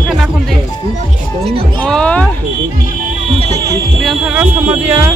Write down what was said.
Khaina khondi. Oh. Biyang thangka samadia.